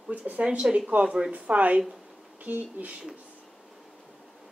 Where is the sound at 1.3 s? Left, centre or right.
Right.